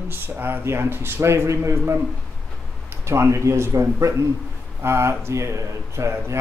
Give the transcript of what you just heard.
The anti-slavery movement, 200 years ago in Britain, the